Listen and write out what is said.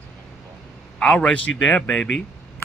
I'll race you there, baby.